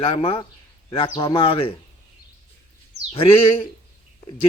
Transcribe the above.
જિલ્લામાં રાખવામાં આવે. ફરી.